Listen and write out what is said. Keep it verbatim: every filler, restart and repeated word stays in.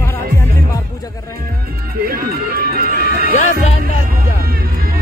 महाराज जी अंतिम बार पूजा कर रहे हैं। जय शानदार पूजा।